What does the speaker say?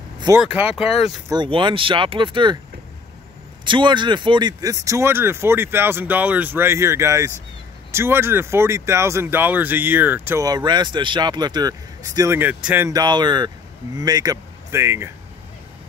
Four cop cars for one shoplifter? 240, it's $240,000 right here, guys. $240,000 a year to arrest a shoplifter stealing a $10 makeup thing.